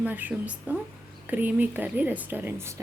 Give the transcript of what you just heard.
మష్రూమ్స్తో creamy curry restaurant style.